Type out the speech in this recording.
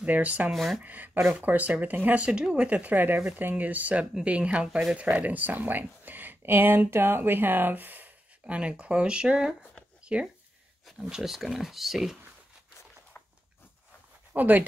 there somewhere. But of course, everything has to do with the thread. Everything is being held by the thread in some way. And we have an enclosure here. I'm just gonna see. Although it